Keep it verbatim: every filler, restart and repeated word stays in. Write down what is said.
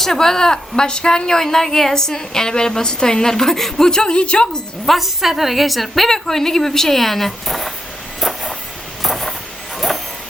İşte bu arada başka hangi oyunlar gelsin? Yani böyle basit oyunlar. Bu çok iyi, çok basit zaten arkadaşlar. Bebek oyunu gibi bir şey yani.